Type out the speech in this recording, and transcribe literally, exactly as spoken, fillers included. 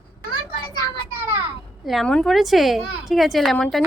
Lemon পড়েছে? ঠিক আছে, লেমনটা।